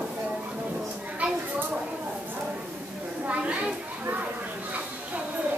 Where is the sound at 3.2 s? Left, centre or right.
Right.